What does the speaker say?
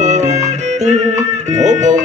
Ngũ.